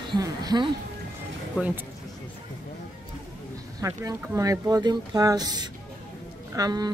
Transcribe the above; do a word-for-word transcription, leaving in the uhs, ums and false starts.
Mm-hmm. Going to, I think my boarding pass. Um.